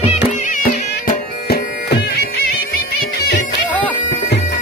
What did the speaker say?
(no speech)